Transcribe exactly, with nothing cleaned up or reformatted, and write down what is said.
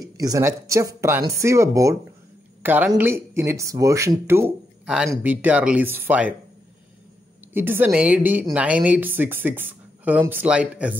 Is an H F transceiver board currently in its version two and beta release five. It is an A D nine eight six six Hermes Lite S.